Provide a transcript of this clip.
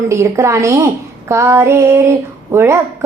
இருக்கிறானே. காரேறு உழக்க.